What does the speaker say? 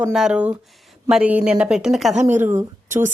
ఉన్నారు? మరి నిన్న పెట్టిన కథ మీరు చూసి.